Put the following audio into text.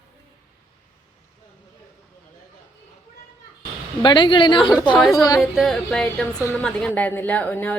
ഇവിടെ കിളിനെ നമ്മൾ പോയ സമയത്ത് പ്ലേ ഐറ്റംസ് ഒന്നും അധികം ഉണ്ടായിരുന്നില്ല. പിന്നെ.